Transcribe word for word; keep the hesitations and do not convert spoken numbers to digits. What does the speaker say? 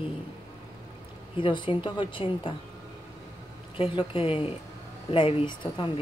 y doscientos ochenta, que es lo que la he visto también.